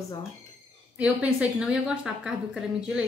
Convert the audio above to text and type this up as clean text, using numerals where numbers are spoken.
Ó. Eu pensei que não ia gostar por causa do creme de leite.